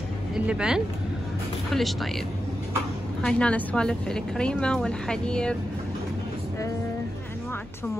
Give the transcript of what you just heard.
اللبن كلش طيب. هاي هنا سوالف الكريمة والحليب، أنواع التمور.